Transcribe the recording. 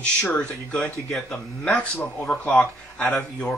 Ensures that you're going to get the maximum overclock out of your